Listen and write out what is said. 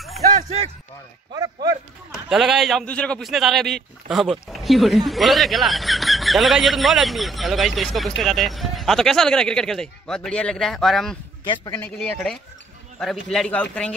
चलो गाइस हम दूसरे को पूछने जा रहे हैं अभी। हाँ बोलो रे खेला। चलो गाइस ये तो नॉन आदमी है। चलो गाइस तो इसको पूछने जाते हैं। हाँ तो कैसा लग रहा है क्रिकेट खेलते? बहुत बढ़िया लग रहा है और हम कैच पकड़ने के लिए खड़े हैं और अभी खिलाड़ी को आउट करेंगे।